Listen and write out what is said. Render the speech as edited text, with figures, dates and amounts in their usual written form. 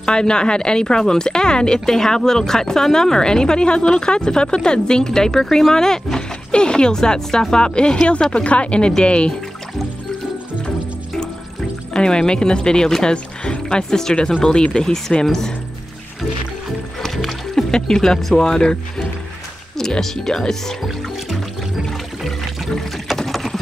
I've not had any problems. And if they have little cuts on them, or anybody has little cuts, if I put that zinc diaper cream on it, it heals that stuff up. It heals up a cut in a day. Anyway, I'm making this video because my sister doesn't believe that he swims. He loves water. Yes, he does.